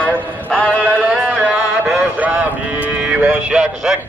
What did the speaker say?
Alleluja, Boża miłość, jak rzeka.